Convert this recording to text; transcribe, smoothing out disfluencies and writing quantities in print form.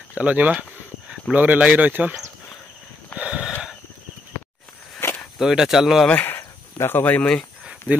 ଚାଲ ଯିମା, ବ୍ଲଗ୍‌ରେ ଲାଗି ରହିଥୁନ୍। ତ ଏଇଟା ଚାଲନୁ ଆମେ, ଦେଖ ଭାଇ, ମୁଇଁ ଦୁଇ।